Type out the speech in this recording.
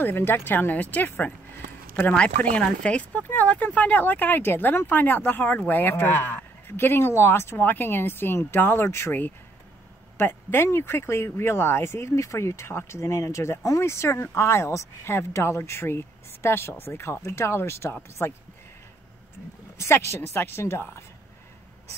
Live in Ducktown knows different. But am I putting it on Facebook? No, let them find out like I did. Let them find out the hard way after getting lost, walking in and seeing Dollar Tree. But then you quickly realize, even before you talk to the manager, that only certain aisles have Dollar Tree specials. They call it the dollar stop. It's like sectioned off.